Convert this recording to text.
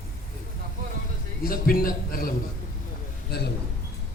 இந்த பின்ன விரல விடு, விரல விடு.